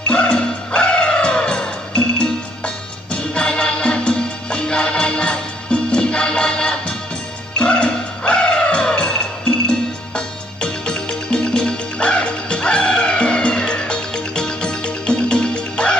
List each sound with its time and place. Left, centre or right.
0.1 s music: left